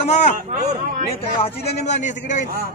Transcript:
ಮಾವ, ನೀ ಹಚ್ಚಿದೆ ನಿಮ್ದ ನೀ ಸಿಗಡೆ.